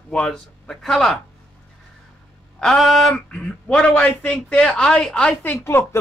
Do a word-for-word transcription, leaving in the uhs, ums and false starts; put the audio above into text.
was the color. Um, what do I think there? I, I think, look, the